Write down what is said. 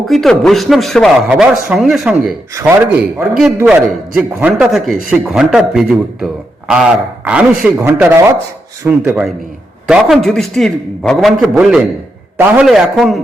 প্রকৃত বৈষ্ণব সেবা হবার সঙ্গে সঙ্গে স্বর্গের দুয়ারে যে ঘন্টা থাকে সেই ঘন্টা বেজে উঠত, আর আমি সেই ঘন্টার আওয়াজ শুনতে পাইনি। তখন যুধিষ্ঠির ভগবানকে বললেন, তাহলে এখন